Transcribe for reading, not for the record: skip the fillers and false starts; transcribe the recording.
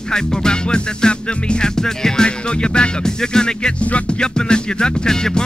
Type of rapper that's after me has to get nice, so you back up. You're gonna get struck up unless you duck, test your pump.